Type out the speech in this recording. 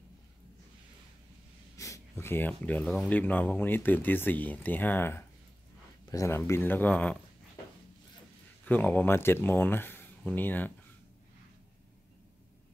โอเคครับ เดี๋ยวเราต้องรีบนอนเพราะพรุ่งนี้ตื่นตี 4ตี 5ไปสนามบินแล้วก็ เครื่องออกประมาณ7 โมงนะพรุ่งนี้นะ